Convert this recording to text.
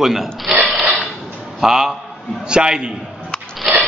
困难。好，下一题。